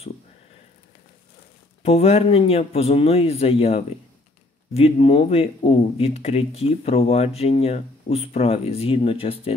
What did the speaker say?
Повернення позовної заяви, відмови у відкритті провадження у справі згідно частини.